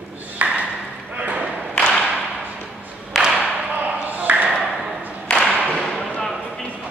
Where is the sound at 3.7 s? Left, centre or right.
Right.